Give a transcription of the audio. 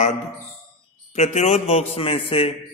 प्रतिरोध बॉक्स में से।